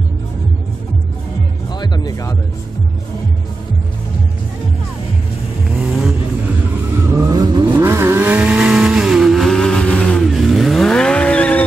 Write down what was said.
Oj, tam nie gadaj.